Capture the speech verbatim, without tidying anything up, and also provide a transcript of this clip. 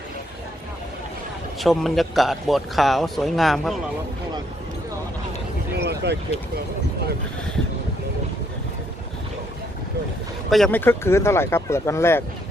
ชมบรรยากาศโบสถ์ขาวสวยงามครับ ก็ยังไม่คลึกครื้นเท่าไหร่ครับ เปิดวันแรก